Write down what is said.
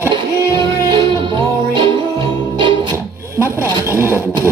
Here in the boring room.